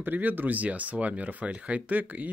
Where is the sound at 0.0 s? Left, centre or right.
Right.